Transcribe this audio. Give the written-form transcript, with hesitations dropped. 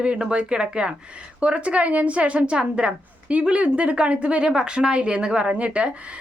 വീണ്ടും പോയി കിടക്കുകയാണ്. കുറച്ച് കഴിഞ്ഞതിന് ശേഷം ചന്ദ്രൻ ഇവള് എന്തെടുക്കാണ്, ഇതുവരെ ഭക്ഷണമായില്ലേ എന്ന് പറഞ്ഞിട്ട്